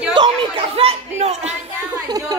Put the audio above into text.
¡Con mi café! No.